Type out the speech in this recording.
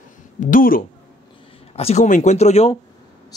Duro. Así como me encuentro yo.